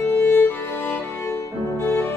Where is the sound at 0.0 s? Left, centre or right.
Left.